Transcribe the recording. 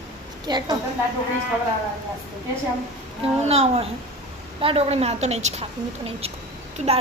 કે એવું ના હોય. દાળ ઢોકળી માં તો નહીં જ ખાતી, મેં તો નહીં જ તું દાળ.